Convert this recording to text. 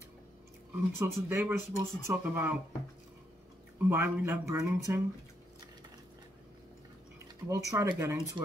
So today we're supposed to talk about why we left Burlington. We'll try to get into